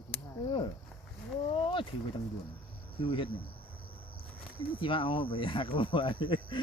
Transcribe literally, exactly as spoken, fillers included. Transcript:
เออโอ้ยถือไปตั้งด่วนถือไปเฮ็ดหยัง ที่ว่าเอาไปหาก็บ่ไหว